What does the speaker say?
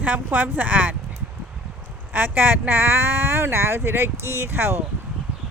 ทำความสะอาด อากาศหนาวหนาว สิได้กี่ข้าว